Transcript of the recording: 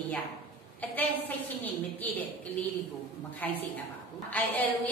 အသက်18နှစ်မပြည့်တဲ့ကလေးတွေကိုမခိုင်းစေရပါဘူး။ ILO.